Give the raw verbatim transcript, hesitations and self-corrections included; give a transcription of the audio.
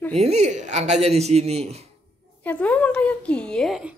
Ini angkanya di sini. Cat memang kayak kiye.